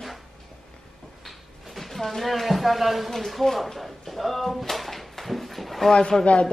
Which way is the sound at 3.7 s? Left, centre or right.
Centre.